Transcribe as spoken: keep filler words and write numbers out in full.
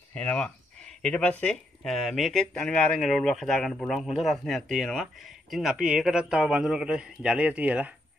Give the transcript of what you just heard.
එනවා. ඊට පස්සේ මේකෙත් අනිවාර්යෙන් එළවලුවක් හදා ගන්න පුළුවන් හොඳ රස්නයක් තියෙනවා. ඉතින් අපි ඒකටත් තව බඳුනකට ජලය තියලා.